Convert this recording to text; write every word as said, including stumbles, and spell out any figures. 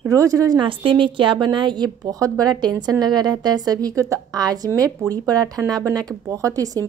रोज़ रोज़ नाश्ते में क्या बनाए, ये बहुत बड़ा टेंशन लगा रहता है सभी को। तो आज मैं पूरी पराठा ना बना के बहुत ही सिंपल।